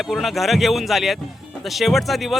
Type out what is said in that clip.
पूर्ण घरं घेऊन झाली आहेत. आता शेवटचा दिवस.